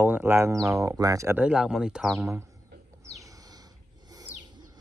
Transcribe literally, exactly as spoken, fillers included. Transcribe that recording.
ឡើងមកឡាឆ្អិតអីឡើងមកនេះថងមក។